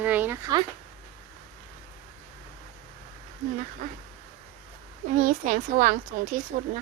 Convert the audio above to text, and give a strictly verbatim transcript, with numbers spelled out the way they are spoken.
ไงนะคะ นี่นะคะ อันนี้แสงสว่างสูงที่สุดนะ